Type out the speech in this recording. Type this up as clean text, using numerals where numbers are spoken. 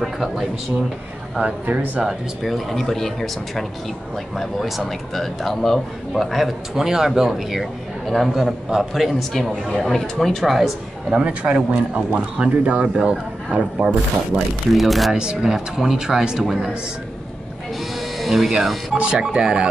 Cut Light machine. There's barely anybody in here, so I'm trying to keep like my voice on like the down low. But I have a $20 bill over here, and I'm gonna put it in this game over here. I'm gonna get 20 tries, and I'm gonna try to win a $100 bill out of Barbercut Light. Here we go, guys. We're gonna have 20 tries to win this. There we go. Check that out.